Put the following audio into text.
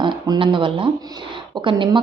ఉన్నందువల్ల ఒక నిమ్మ.